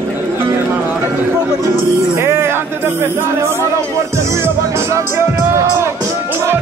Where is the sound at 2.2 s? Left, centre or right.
Right.